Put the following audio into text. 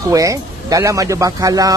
Square. Dalam ada bacalao.